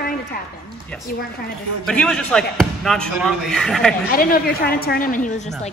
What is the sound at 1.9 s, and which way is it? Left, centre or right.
A man's voice, centre.